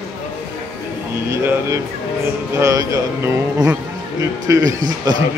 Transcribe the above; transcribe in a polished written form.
Vi är höga nord, nu tusan.